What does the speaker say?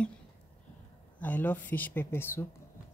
I love fish pepper soup.